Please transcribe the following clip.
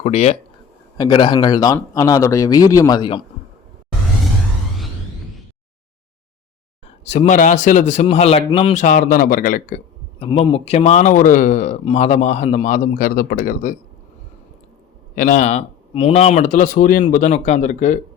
கூடிய கிரகங்கள் தான். ஆனால் அதோடைய வீரியம் அதிகம். சிம்ம ராசி அல்லது சிம்ம லக்னம் சார்ந்த நபர்களுக்கு ரொம்ப முக்கியமான ஒரு மாதமாக அந்த மாதம் கருதப்படுகிறது. ஏன்னா மூணாம் இடத்துல சூரியன் புதன் உட்காந்துருக்கு.